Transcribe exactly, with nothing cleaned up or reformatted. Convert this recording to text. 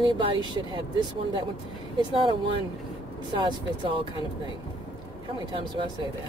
Anybody should have this one, that one. It's not a one size fits all kind of thing. How many times do I say that?